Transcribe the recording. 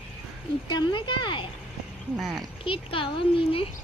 จำไม่ได้อะ นั่น คิดก่อนว่ามีไหม